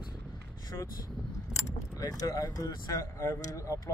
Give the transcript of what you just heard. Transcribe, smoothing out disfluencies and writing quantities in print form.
Shoots. Later I will upload.